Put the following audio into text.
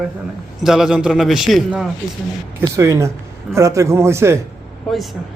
জ্বালা যন্ত্রণা বেশি? না, কিছু নেই। কিছুই না। রাত্রে ঘুম হয়েছে? হয়েছে।